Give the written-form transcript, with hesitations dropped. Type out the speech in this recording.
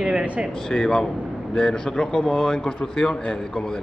Debe de ser. Sí, vamos. De nosotros como en construcción, como de